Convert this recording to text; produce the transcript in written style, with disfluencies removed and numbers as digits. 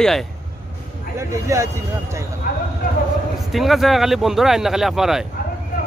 আয়? ডেইলি আয় তিনখান চারখান। তিনখান চারখান খালি বন্দর আয় না খালি আপনার আয়?